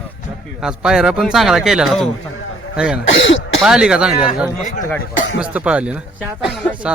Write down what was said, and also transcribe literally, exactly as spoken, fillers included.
आज पायरा पण चांगला केलेला तुम्ही, आहे का ना? पाहिली का चांगली आज गाडी? मस्त गाडी. मस्त पाहिली ना?